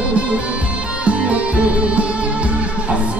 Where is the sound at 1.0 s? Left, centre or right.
Right.